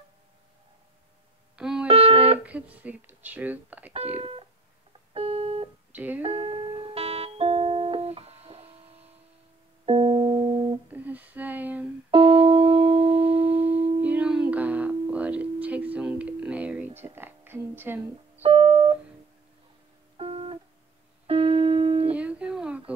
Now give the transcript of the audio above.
I wish they could see the truth like you do. They're saying you don't got what it takes, don't get married to that contempt. You can walk